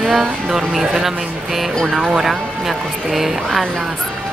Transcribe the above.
Dormí solamente una hora, me acosté a las